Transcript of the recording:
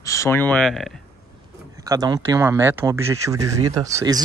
Sonho é cada um tem uma meta, um objetivo de vida.